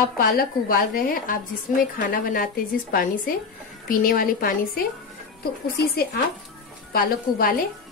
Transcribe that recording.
आप पालक उबाल रहे हैं, आप जिसमें खाना बनाते हैं, जिस पानी से, पीने वाले पानी से, तो उसी से आप पालक उबालें।